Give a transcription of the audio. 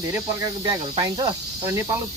धेरै प्रकारको ब्यागहरू पाइन्छ, तर नेपालको।